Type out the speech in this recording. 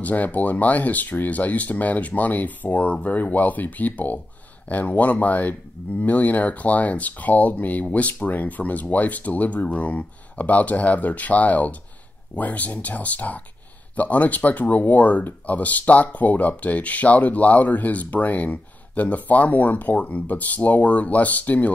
Example in my history is I used to manage money for very wealthy people. And one of my millionaire clients called me whispering from his wife's delivery room about to have their child, "Where's Intel stock?" The unexpected reward of a stock quote update shouted louder his brain than the far more important but slower, less stimulating.